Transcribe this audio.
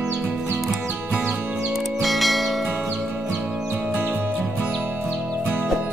(no speech)